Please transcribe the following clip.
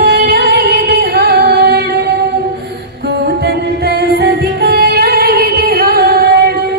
ಎದೆ ಹಾಡು, ಕೂತಂತ ಸಭಿಕರ ಎದೆ ಹಾಡು.